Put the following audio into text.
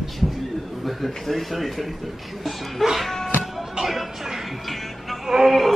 33, 33.